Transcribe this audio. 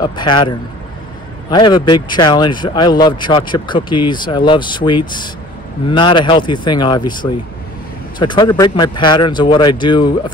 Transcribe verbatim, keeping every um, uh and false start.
A pattern. I have a big challenge. I love chocolate chip cookies. I love sweets. Not a healthy thing, obviously. So I try to break my patterns of what I do.